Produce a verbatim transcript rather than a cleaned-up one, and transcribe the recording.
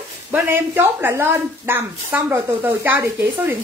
Bên em chốt là lên đầm xong rồi từ từ cho địa chỉ số điện.